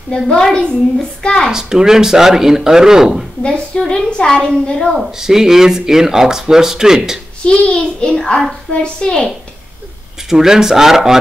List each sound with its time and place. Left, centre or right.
0.1 s a woman's voice: centre
1.5 s speech: centre
3.4 s a woman's voice: centre
4.9 s speech: centre
7.4 s a child's voice: centre
10.3 s speech: centre